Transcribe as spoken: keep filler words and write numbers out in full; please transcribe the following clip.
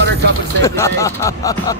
Buttercup would save the day.